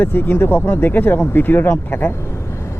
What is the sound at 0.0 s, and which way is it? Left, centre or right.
Speech, left.